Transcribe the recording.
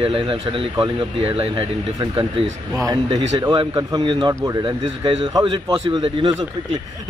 Airlines. I'm suddenly calling up the airline head in different countries. Wow. And he said, oh, I'm confirming he's not boarded. And this guy says, how is it possible that you know so quickly?